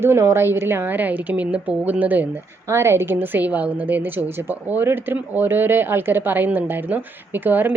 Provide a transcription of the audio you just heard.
നോറ ഇവരിൽ ആരായിരിക്കും ഇന്ന് പോകുന്നത് എന്ന്, ആരായിരിക്കും ഇന്ന് സേവ് ആകുന്നത് എന്ന് ചോദിച്ചപ്പോൾ ഓരോരുത്തരും ഓരോരോ ആൾക്കാരെ പറയുന്നുണ്ടായിരുന്നു. മിക്കവാറും.